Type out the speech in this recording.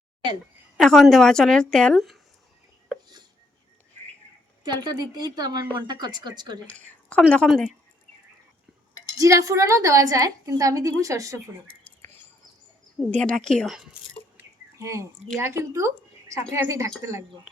এখন দেওয়া চলের তেল। তেলটা দিতেই তো আমার মনটা কচকচ করে। কম দে, কম দে। জিরা ফোড়নও দেওয়া যায়, কিন্তু আমি দিব সর্ষে ফোড়ন। দিয়া ডাকিও। হ্যাঁ, দিয়া কিন্তু সাথে সাথেই ঢাকতে লাগবো।